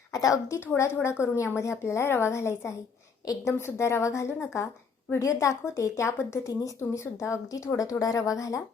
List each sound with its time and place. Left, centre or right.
0.1 s a woman's voice: left
0.8 s a woman's voice: left